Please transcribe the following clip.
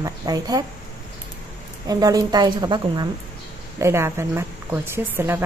Mặt đáy thép. Em đeo lên tay cho các bác cùng ngắm. Đây là phần mặt của chiếc Slava.